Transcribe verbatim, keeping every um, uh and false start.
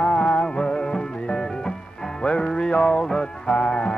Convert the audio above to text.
I worry, worry all the time.